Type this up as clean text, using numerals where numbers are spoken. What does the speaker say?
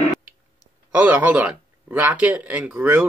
Hold on, hold on. Rocket and Groot?